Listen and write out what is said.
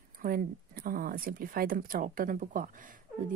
ꯍꯣꯔꯦꯟ ꯁꯤꯝꯄ꯭ꯂꯤꯐꯥꯏꯗ ꯆꯥꯎꯔꯛꯇꯅꯕꯀꯣ꯫ ꯑꯗꯨꯗꯤ꯫